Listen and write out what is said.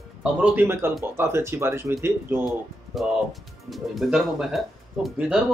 अमरावती में कल काफ़ी अच्छी बारिश हुई थी जो विदर्भ में है। तो विदर्भ।